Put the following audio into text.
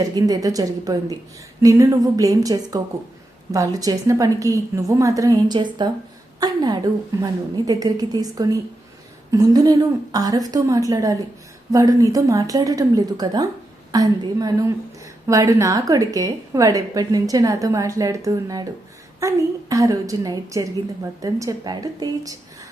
జరిగిందేదో జరిగిపోయింది, నిన్ను నువ్వు బ్లేమ్ చేసుకోకు. వాళ్ళు చేసిన పనికి నువ్వు మాత్రం ఏం చేస్తావు అన్నాడు మనుని దగ్గరికి తీసుకొని. ముందు నేను ఆరవ్తో మాట్లాడాలి, వాడు నీతో మాట్లాడటం లేదు కదా అంది మను. వాడు నా కొడుకే, వాడు ఎప్పటి నుంచో నాతో మాట్లాడుతూ ఉన్నాడు అని ఆ రోజు నైట్ జరిగింది మొత్తం చెప్పాడు తేజ్.